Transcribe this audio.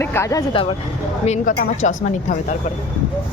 কাজ আছে। তারপর মেন কথা আমার চশমা নিতে হবে তারপরে।